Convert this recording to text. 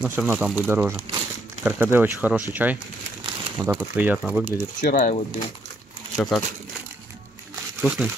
Но все равно там будет дороже. Каркаде очень хороший чай. Вот так вот приятно выглядит. Вчера его пил. Все как? Вкусный?